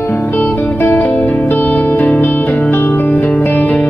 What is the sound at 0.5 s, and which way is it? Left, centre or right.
Music, left.